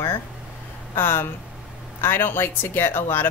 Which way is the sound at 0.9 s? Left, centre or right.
Left.